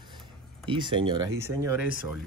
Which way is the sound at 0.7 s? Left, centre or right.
Centre.